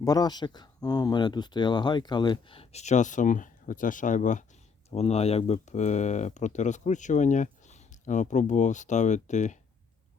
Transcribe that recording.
Барашек. О, у мене тут стояла гайка, але з часом оця шайба, вона якби проти розкручування. Пробував ставити.